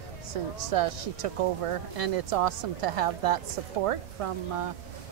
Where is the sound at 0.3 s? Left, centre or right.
Right.